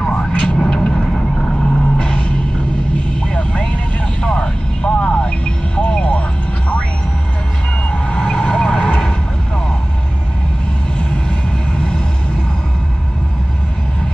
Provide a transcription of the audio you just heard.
Launch. We have main engine start. 5, 4, 3, 2, 1. Liftoff.